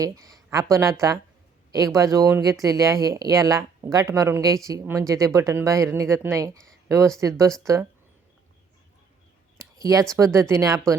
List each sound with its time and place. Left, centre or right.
0.0 s speech: centre
2.0 s speech: centre
9.6 s a sound: centre
10.1 s speech: centre